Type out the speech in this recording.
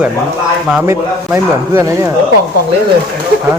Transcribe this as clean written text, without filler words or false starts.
มือนมาไม่เหมือนเพื่อนนะเนี่ย กล่องเละเลย ฮะ